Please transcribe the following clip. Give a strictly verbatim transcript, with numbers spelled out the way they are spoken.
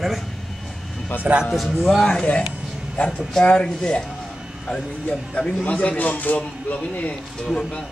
Berapa? seratus buah ya. Ntar tukar gitu ya. Kalau minjem, tapi minjem ya. Cuma saya belum belum belum ini, belum apa?